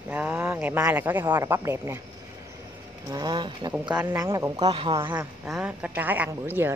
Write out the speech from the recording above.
Đó, ngày mai là có cái hoa đậu bắp đẹp nè. Đó, nó cũng có ánh nắng, nó cũng có hoa ha. Đó, có trái ăn bữa giờ.